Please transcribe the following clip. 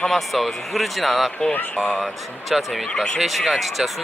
참았어. 그래서 흐르진 않았고. 아, 진짜 재밌다. 3시간 진짜.